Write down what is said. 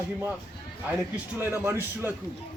మహిమ ఆయనకిష్టులైన మనుష్యులకు.